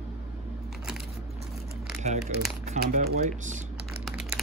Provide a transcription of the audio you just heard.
Pack of combat wipes.